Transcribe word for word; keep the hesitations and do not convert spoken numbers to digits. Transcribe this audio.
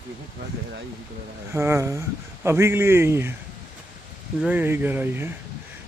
हाँ, अभी के लिए यही है जो है, यही गहराई है।